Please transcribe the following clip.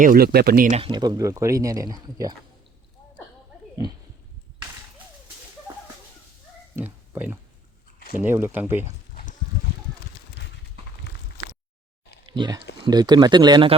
เหวลึกแบบนี้นะเดี๋ยวผมโยนควรี่เนี่ยเดี๋ยวนะเดี๋ยว เนี่ยไปเนาะ เป็นเหวลึกตั้งปี เนี่ยเดินขึ้นมาตึงแล้วนะครับ